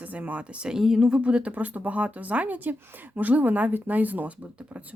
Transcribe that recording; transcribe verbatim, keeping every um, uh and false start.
Займатися. І, ну, ви будете просто багато зайняті, можливо, навіть на износ будете працювати.